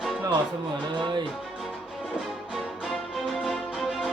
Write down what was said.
หล่อเสมอเลย